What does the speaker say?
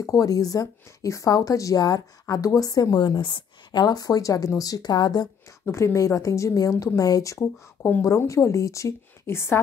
Coriza e falta de ar há 2 semanas. Ela foi diagnosticada no primeiro atendimento médico com bronquiolite e